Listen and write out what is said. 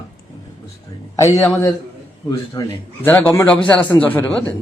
এই যে আমাদের যারা গভর্নমেন্ট অফিসার আছেন যশোরে, বুঝলেন?